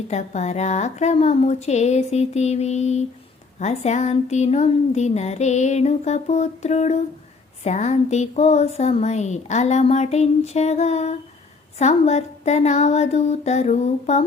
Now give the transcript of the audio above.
పరాక్రమము చేసితివి. అశాంతి నొందిన రేణుకపుత్రుడు శాంతి కోసమై అలమటించగా సంవర్తనావధూత రూపం.